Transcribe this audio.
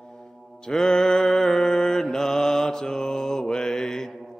Turn not away.